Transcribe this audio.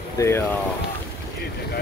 The